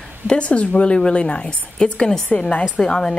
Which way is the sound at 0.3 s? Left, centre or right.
Left.